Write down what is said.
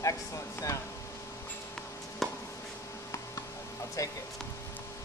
Excellent sound. I'll take it.